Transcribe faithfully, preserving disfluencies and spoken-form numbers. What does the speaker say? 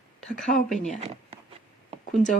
ถ้าเข้าไปเนี่ย คุณจะ